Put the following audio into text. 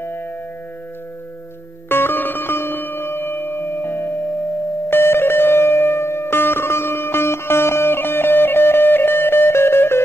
(no speech)